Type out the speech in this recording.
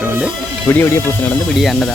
வந்து விடிய விடிய பூசை நடந்து விடிய அன்னதானம்.